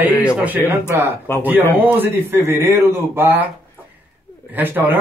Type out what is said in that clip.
Aí estão chegando para dia 11 de fevereiro no bar, restaurante.